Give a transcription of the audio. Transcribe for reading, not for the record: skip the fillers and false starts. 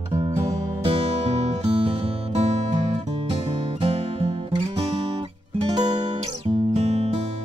(no speech)